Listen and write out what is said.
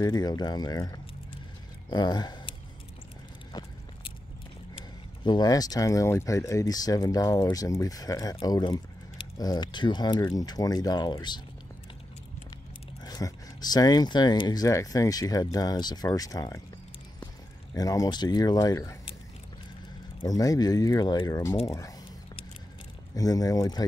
Video down there. The last time they only paid $87, and we've owed them $220. Same thing, exact thing she had done as the first time. And almost a year later, or maybe a year later or more. And then they only paid